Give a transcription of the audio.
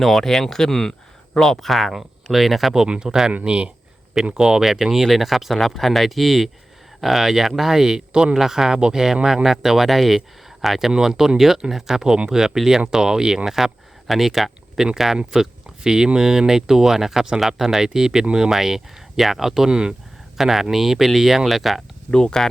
หน่อแทงขึ้นรอบข่างเลยนะครับผมทุกท่านนี่เป็นกอแบบอย่างนี้เลยนะครับสำหรับท่านใดที่ อยากได้ต้นราคาบ่แพงมากนัก แต่ว่าได้ จำนวนต้นเยอะนะครับผมเผื่อไปเลี้ยงต่อเอาเองนะครับ อันนี้ก็เป็นการฝึกฝีมือในตัวนะครับสำหรับท่านใดที่เป็นมือใหม่ อยากเอาต้นขนาดนี้ไปเลี้ยงแล้วก็ดูการ